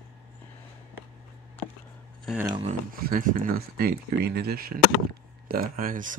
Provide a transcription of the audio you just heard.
And I'm gonna play Windows 8 Green Edition that I